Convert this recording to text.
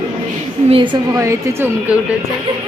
মেয়ে সব ভয়েতে চমকে উঠেছে।